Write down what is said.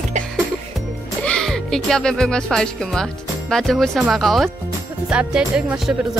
Ich glaube, wir haben irgendwas falsch gemacht. Warte, hol's nochmal raus. Kurzes Update, irgendwas stimmt mit unserem